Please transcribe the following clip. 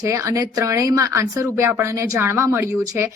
અને ત્રણેયમાં આન્સર રૂપે આપણને જાણવા મળ્યું છે.